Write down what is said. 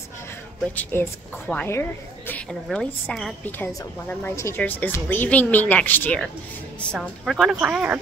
Which is choir. And I'm really sad because one of my teachers is leaving me next year. So we're going to choir.